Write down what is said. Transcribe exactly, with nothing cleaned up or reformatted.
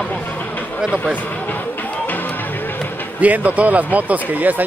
Bueno, pues viendo todas las motos que ya están.